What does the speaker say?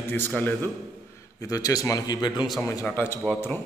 తీసుకోలేదు. ఇది వచ్చేసి మనకి ఈ బెడ్రూమ్కి సంబంధించిన అటాచ్ బాత్రూమ్.